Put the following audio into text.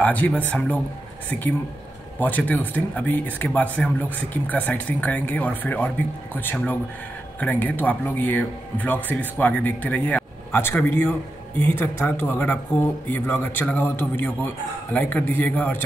आज ही बस हम लोग सिक्किम पहुँचे थे उस दिन। अभी इसके बाद से हम लोग सिक्किम का साइट सीइंग करेंगे और फिर और भी कुछ हम लोग करेंगे। तो आप लोग ये व्लॉग सीरीज़ को आगे देखते रहिए। आज का वीडियो यहीं तक था। तो अगर आपको ये व्लॉग अच्छा लगा हो तो वीडियो को लाइक कर दीजिएगा और।